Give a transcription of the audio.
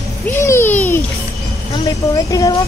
Phoenix. நம்ம இப்போ வெற்றிகரமாக.